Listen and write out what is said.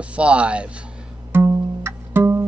5.